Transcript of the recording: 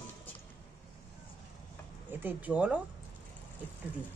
এতে জলও একটু দিচ্ছি।